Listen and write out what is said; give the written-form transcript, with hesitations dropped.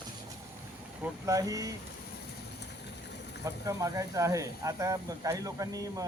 कुठलाही हक्क मागायचा आहे. आता काही लोकांनी.